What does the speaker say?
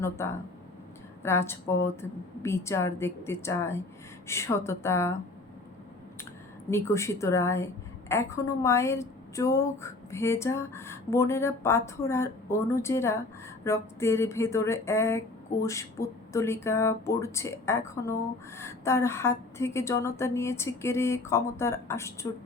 রাজপথ বিচার দেখতে চায়, সততা নিকষিত রায়। এখনো মায়ের চোখ ভেজা, বোনেরা পাথর আর অনুজেরা রক্তের ভেতরে এক কুশপুত্তলিকা পড়ছে এখনো। তার হাত থেকে জনতা নিয়েছে কেড়ে ক্ষমতার আশ্চর্য।